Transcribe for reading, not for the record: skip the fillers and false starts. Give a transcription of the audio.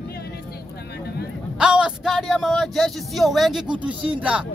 Hao askari ama wajeshi sio wengi kutushinda.